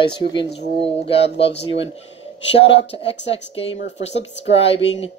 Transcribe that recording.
Whovians rule, God loves you, and shout out to XX Gamer for subscribing.